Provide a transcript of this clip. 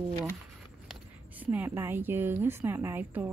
ស្នាដៃយើងស្នាដៃផ្ទាល់។